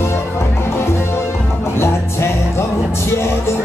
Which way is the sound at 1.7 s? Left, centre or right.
Left.